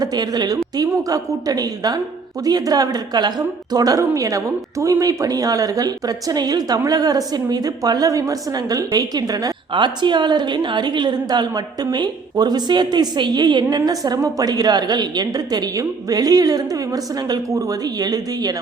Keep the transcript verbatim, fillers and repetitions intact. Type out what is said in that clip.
தேர்தலிலும் திமுக கூட்டணியில்தான் புதிய திராவிடர் கழகம் தொடரும் எனவும், தூய்மை பணியாளர்கள் பிரச்சனையில் தமிழக அரசின் மீது பல விமர்சனங்கள் வைக்கின்றன. ஆட்சியாளர்களின் அருகில் இருந்தால் மட்டுமே ஒரு விஷயத்தை செய்ய என்னென்ன சிரமப்படுகிறார்கள் என்று தெரியும். வெளியிலிருந்து விமர்சனங்கள் கூறுவது எளிது என.